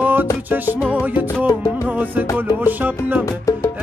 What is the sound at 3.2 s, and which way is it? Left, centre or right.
Music, left.